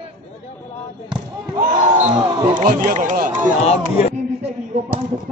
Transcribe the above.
बहुत दिया तगड़ा। टीम जीतेगी वो 500।